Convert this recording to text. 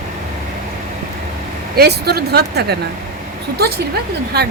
এই সুতোর ধার থাকে না, সুতো ছিঁড়বে কিন্তু ধার।